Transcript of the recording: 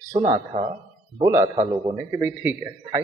सुना था, बोला था लोगों ने कि भाई ठीक है,